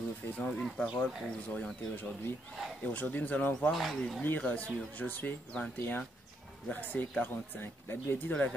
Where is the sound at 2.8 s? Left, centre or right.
Left.